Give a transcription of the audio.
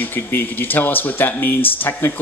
You could be. Could you tell us what that means technically?